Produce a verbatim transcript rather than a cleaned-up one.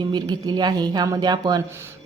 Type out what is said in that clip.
कोथिंबीर घेतलेली आहे. ह्यामध्ये आपण.